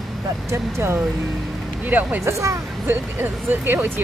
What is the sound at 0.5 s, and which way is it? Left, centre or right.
Speech, right.